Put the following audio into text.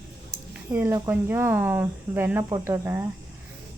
இதில் கொஞ்சம் வெண்ணெய் போட்டுடுறேன்.